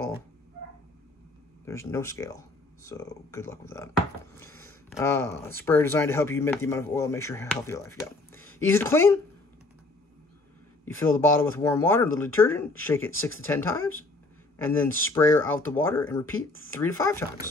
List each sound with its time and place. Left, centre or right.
1.7 s speech: centre
10.9 s speech: centre